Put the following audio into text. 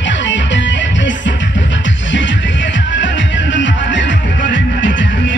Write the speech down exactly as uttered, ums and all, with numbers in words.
बिजली के तार नियन मारे लो करंट जाने।